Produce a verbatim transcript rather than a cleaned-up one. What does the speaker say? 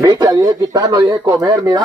Bicha, dije quitar, no dije comer, mira.